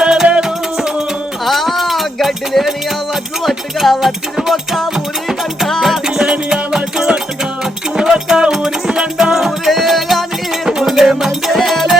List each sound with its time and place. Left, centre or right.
0.0 s music: centre
1.5 s music: centre
11.5 s music: centre